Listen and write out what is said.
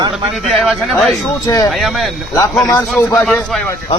પ્રતિનિધિ આવ્યા છે ને ભાઈ. શું છે? અહીંયા અમે લાખો માણસો ઊભા છે. માણસો આવ્યા છે.